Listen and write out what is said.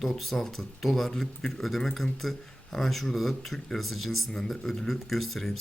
36 dolarlık bir ödeme kanıtı. Hemen şurada da Türk lirası cinsinden de ödülü göstereyim.